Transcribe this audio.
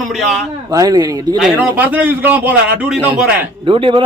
முடியும்? வாங்கிடுங்க நீங்கள் டிக்கெட். நான் என்னோட பர்சனல் யூஸ்க்கெல்லாம் போல, நான் டியூட்டி தான் போறேன். டியூட்டி.